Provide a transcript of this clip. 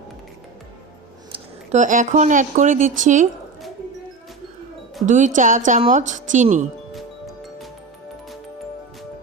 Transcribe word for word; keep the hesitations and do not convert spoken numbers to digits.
তো এখন অ্যাড করে দিচ্ছি দুই চা চামচ চিনি।